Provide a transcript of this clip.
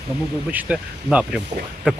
Вибачте, напрямку.